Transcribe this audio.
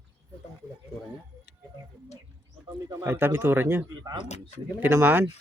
Ay, tamituran niya. Tinamaan.